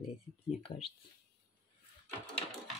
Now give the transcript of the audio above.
Лезет, мне кажется.